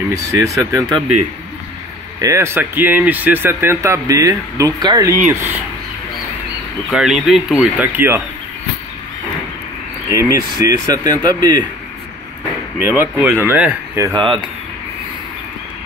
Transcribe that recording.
MC70B. Essa aqui é MC70B do Carlinhos. Do Carlinhos do Intuito. Tá aqui, ó. MC70B. Mesma coisa, né? Errado.